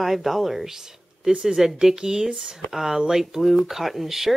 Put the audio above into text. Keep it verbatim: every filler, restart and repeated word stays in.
Five dollars. This is a Dickies uh, light blue cotton shirt.